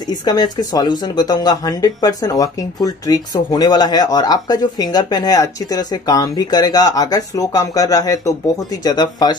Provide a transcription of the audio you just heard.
इसका मैं इसके सॉल्यूशन बताऊंगा। 100% working full tricks होने वाला है और आपका जो फिंगर पेन है अच्छी तरह से काम भी करेगा। अगर स्लो काम कर रहा है तो बहुत ही ज्यादा फास्ट।